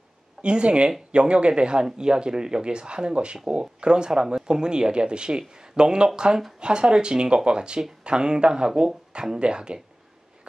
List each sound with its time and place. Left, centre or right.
0.4 s speech: right